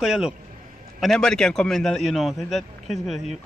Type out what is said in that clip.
How you look. And everybody can comment and let you know. Is that crazy? You.